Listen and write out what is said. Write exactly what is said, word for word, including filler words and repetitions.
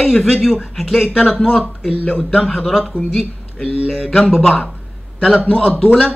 اي فيديو هتلاقي الثلاث نقط اللي قدام حضراتكم دي اللي جنب بعض، ثلاث نقط دول.